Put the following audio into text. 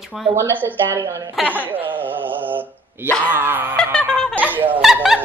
Which one? The one that says daddy on it. Yeah. Yeah.